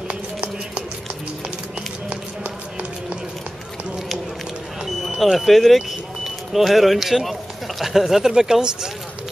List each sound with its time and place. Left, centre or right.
2.0 s run: right
4.8 s smoke detector: centre
5.4 s speech: centre